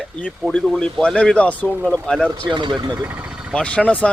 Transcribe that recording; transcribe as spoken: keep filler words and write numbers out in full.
ഈ പൊടിതുള്ളി പലവിധ അസുഖങ്ങളും അലർജിയാണ് വരുന്നത്. ഭക്ഷണ.